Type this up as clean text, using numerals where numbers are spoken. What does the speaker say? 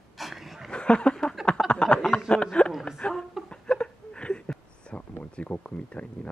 炎症事故。さあ、もう地獄みたいにな。